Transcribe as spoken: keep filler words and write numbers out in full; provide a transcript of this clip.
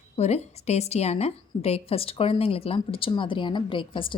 ஒரு டேஸ்டியான பிரேக்ஃபாஸ்ட், குழந்தைங்களுக்கெல்லாம் பிடிச்ச மாதிரியான பிரேக்ஃபாஸ்ட்டு.